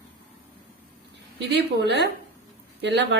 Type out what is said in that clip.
இதே போல எல்லா.